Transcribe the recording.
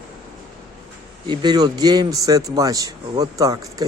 И берет game, set, match. Вот так.